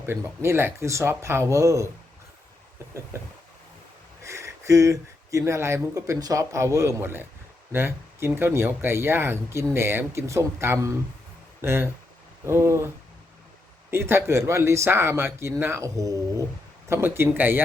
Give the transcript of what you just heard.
เป็นบอกนี่แหละคือซอฟต์พาวเวอร์ คือกินอะไรมันก็เป็นซอฟต์พาวเวอร์หมดแหละนะกินข้าวเหนียวไก่ย่าง กินแหนม กินส้มตำ นะโอ้ นี่ถ้าเกิดว่าลิซ่ามากินนะ โอ้โห ถ้ามากินไก่ย่าง